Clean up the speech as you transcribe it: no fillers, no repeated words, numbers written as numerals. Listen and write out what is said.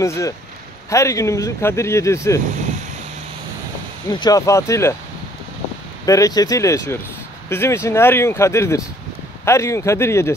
Her günümüzü Kadir Gecesi mükafatıyla, bereketiyle yaşıyoruz. Bizim için her gün Kadir'dir. Her gün Kadir Gecesi.